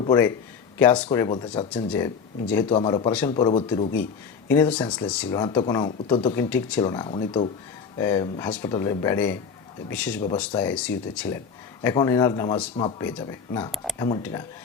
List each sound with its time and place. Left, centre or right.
0.0 s speech: centre
1.7 s speech: centre
6.5 s speech: centre
10.2 s speech: centre